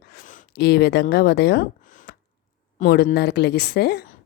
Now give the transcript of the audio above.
ఈ విధంగా ఉదయం 3:30కు లెగిస్తే.